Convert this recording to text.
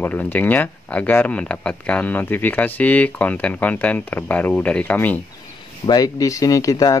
Loncengnya agar mendapatkan notifikasi konten-konten terbaru dari kami. Baik, di sini kita